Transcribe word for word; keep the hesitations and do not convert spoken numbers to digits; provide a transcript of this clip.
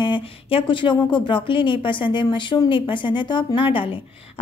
है या कुछ लोगों को ब्रोकली नहीं पसंद है, मशरूम नहीं पसंद है, तो आप ना डालें।